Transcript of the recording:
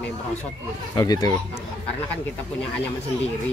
Merosot gitu. Oh gitu. Karena kan kita punya anyaman sendiri.